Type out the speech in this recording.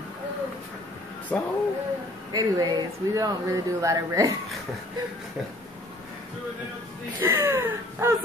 So? Anyways, we don't really do a lot of red. I'm